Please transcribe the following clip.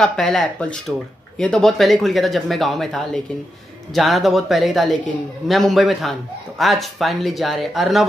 का पहला Apple store. ये तो बहुत पहले ही खुल गया था जब मैं गांव में था, लेकिन जाना तो बहुत पहले ही था, लेकिन मैं मुंबई में था नहीं। तो आज फाइनली जा रहे हैं। अर्नव।